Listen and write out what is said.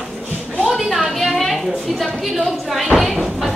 वो दिन आ गया है कि जबकि लोग जाएंगे।